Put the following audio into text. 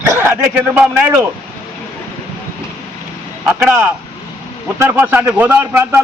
అదే చంద్రబాబు నాయుడు అక్కడ ఉత్తర కోస్తా అంటే గోదావరి ప్రాంతాల్లో.